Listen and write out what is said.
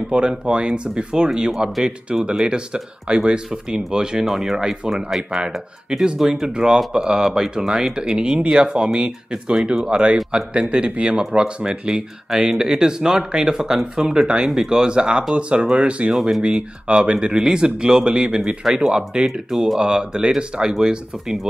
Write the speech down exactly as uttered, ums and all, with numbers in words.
Important points before you update to the latest i O S fifteen version on your iPhone and iPad. It is going to drop uh, by tonight. In India, for me, it's going to arrive at ten thirty p m approximately, and it is not kind of a confirmed time because Apple servers, you know, when we uh, when they release it globally, when we try to update to uh, the latest i O S fifteen version,